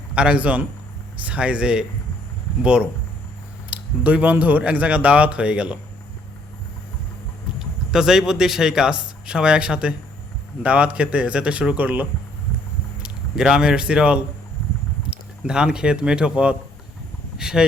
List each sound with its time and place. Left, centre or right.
0.1 s speech: centre
7.6 s speech: centre; by 12.0 s right
13.0 s speech: centre